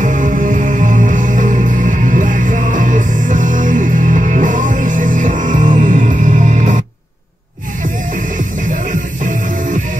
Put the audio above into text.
Black hole sun, won't you come?